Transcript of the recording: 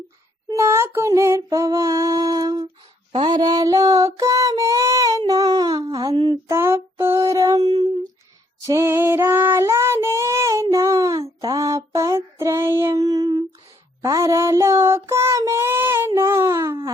నాకు నేర్పవా. పరలోకమే నా అంతఃపురం, చేరాలనే నా తాపత్రయం. పరలోకమే నా.